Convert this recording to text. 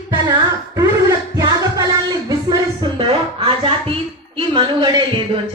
తన పూర్వుల త్యాగ ఫలాల్ని విస్మరిస్తుందో ఆ జాతికి మనుగడే లేదు అని.